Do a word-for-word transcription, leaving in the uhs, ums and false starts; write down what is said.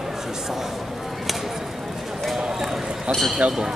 She's soft. How's her tailbone?